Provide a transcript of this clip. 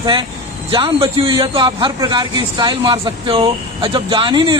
है, जान बची हुई है तो आप हर प्रकार की स्टाइल मार सकते हो, और जब जान ही नहीं।